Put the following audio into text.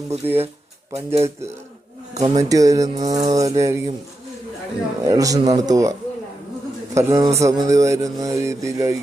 പുതിയ പഞ്ചായത്ത് കമ്മിറ്റി വരുന്നത് പോലെയായിരിക്കും ഇലക്ഷൻ നടത്തുക. ഭരണസമിതി വരുന്ന രീതിയിലായിരിക്കും.